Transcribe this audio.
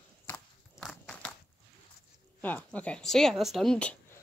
Oh, okay. So yeah, that's done.